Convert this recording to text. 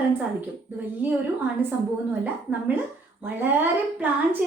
സാധിക്കും. ഇത് വലിയൊരു ആണ് സംഭവമൊന്നുമല്ല. നമ്മൾ വളരെ പ്ലാൻ ചെയ്ത്.